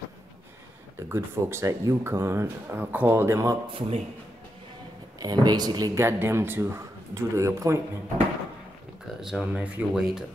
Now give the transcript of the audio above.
The good folks at Youkon called them up for me and basically got them to do the appointment, because if you wait